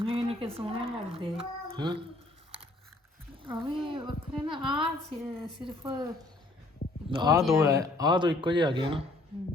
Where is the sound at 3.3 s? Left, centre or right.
Centre.